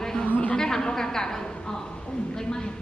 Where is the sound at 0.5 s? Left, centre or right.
Centre.